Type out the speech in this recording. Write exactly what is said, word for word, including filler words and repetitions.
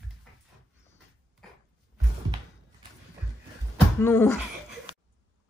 Ну.